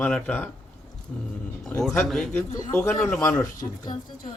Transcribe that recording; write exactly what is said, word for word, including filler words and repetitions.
মালাটা উম, থাকবে, কিন্তু ওখানে হলো মানস চিন্তন।